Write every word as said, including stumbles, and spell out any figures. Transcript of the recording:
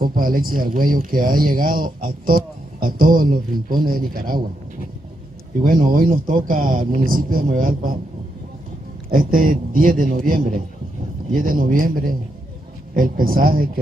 Copa Alexis Argüello, que ha llegado a, to- a todos los rincones de Nicaragua. Y bueno, hoy nos toca al municipio de Moyogalpa este diez de noviembre, diez de noviembre, el pesaje que